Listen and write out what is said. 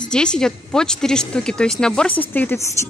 Здесь идет по 4 штуки, то есть набор состоит из